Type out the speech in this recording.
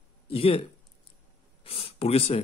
이게 모르겠어요.